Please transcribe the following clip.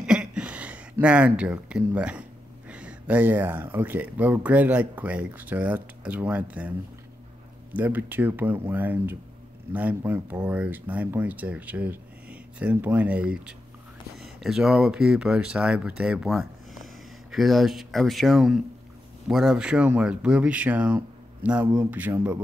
No, I'm joking, but yeah, okay. But we're graded like Quake, so that's one thing. There'll be 2.1s, 9.4s, 9.6s, 7.8. It's all what people decide what they want. Because I was shown, what I was shown was will be shown, not won't be shown, but